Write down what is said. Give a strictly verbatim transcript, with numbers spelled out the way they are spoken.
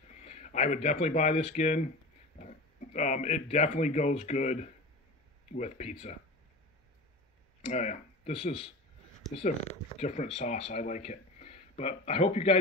I would definitely buy this again. Um, it definitely goes good with pizza. Oh yeah, this is this is a different sauce. I like it. But I hope you guys